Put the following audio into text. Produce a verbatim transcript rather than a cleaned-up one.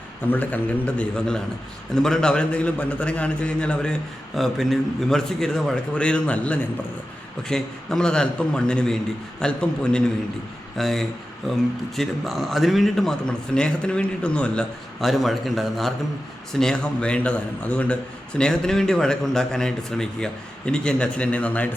നമ്മളുടെ കൺകണ്ട ദൈവങ്ങളാണ് എന്ന് പറഞ്ഞിട്ട് അവരെന്തെങ്കിലും പന്നത്തരം കാണിച്ചു കഴിഞ്ഞാൽ അവർ പിന്നെ വിമർശിക്കരുത്, വഴക്ക് പറയരുതെന്നല്ല ഞാൻ പറഞ്ഞത്. പക്ഷേ നമ്മളത് അല്പം മണ്ണിന് വേണ്ടി, അല്പം പൊന്നിന് വേണ്ടി, അതിന് വേണ്ടിയിട്ട് മാത്രമാണ്, സ്നേഹത്തിന് വേണ്ടിയിട്ടൊന്നുമല്ല ആരും വഴക്കുണ്ടാകുന്നത്. ആർക്കും സ്നേഹം വേണ്ടതാനും. അതുകൊണ്ട് സ്നേഹത്തിന് വേണ്ടി വഴക്കുണ്ടാക്കാനായിട്ട് ശ്രമിക്കുക. എനിക്ക് എന്റെ അച്ഛൻ എന്നെ നന്നായിട്ട്.